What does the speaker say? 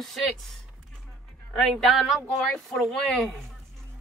6. Running down, I'm going right for the win.